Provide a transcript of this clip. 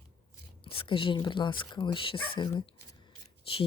Скажіть, будь ласка, вищі сили, чи